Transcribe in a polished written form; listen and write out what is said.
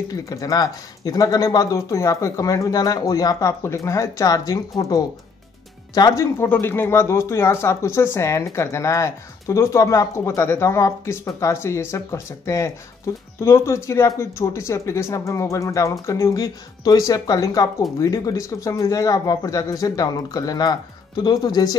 Click कर देना। इतना करने के बाद दोस्तों यहाँ पर कमेंट में जाना है और यहाँ पे आपको लिखना है charging photo. Charging photo लिखने के बाद दोस्तों यहाँ से आपको इसे सेंड कर देना है। तो दोस्तों अब मैं आपको बता देता हूँ आप किस प्रकार से ये सब कर सकते हैं। तो दोस्तों इसके लिए आपको एक छोटी सी एप्लीकेशन अपने मोबाइल में डाउनलोड करनी होगी। तो इस ऐप का लिंक आपको वीडियो के डिस्क्रिप्शन में मिल जाएगा, आप वहाँ पर जाकर इसे डाउनलोड कर लेना। तो दोस्तों जैसे